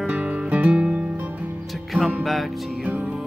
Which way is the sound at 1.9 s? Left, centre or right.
Right.